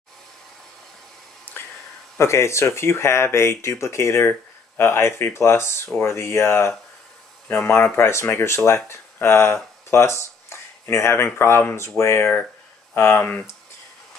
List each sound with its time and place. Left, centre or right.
1.4 s whispering: left
2.1 s speech: left